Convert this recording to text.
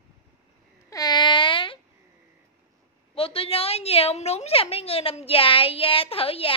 Hả? Bộ tôi nói nhiều không đúng sao mấy người nằm dài ra thở dài.